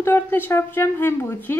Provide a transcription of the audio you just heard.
4 ile çarpacağım hem bu 2 ile.